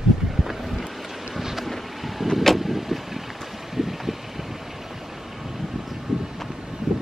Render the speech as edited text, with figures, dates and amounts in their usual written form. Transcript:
(no speech)